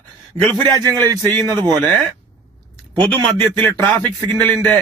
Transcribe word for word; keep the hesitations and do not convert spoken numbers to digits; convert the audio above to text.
Gulf രാജ്യങ്ങളിൽ ചെയ്യുന്നത് പോലെ പൊതുമധ്യത്തിൽ ട്രാഫിക് സിഗ്നലിന്റെ.